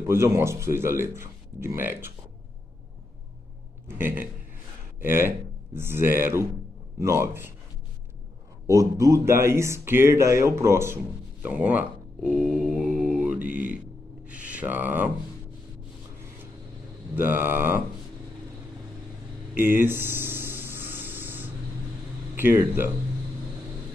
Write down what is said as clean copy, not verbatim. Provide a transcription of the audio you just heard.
Depois eu mostro para vocês a letra de médico. É 09. Odu da esquerda é o próximo. Então vamos lá. Orixá da esquerda.